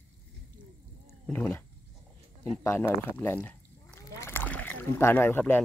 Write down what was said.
ดูนะ เห็นปลาน้อยบ่ครับแล่น เห็นปลาน้อยบ่ครับแล่น